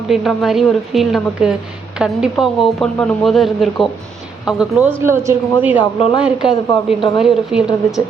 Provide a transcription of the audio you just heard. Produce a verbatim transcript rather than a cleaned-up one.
அப்படின்ற மாதிரி ஒரு ஃபீல் நமக்கு கண்டிப்பாக அவங்க ஓப்பன் பண்ணும்போது இருந்திருக்கும். அவங்க க்ளோஸ்டில் வச்சுருக்கும் போது இது அவ்வளோலாம் இருக்காதுப்பா அப்படின்ற மாதிரி ஒரு ஃபீல் இருந்துச்சு.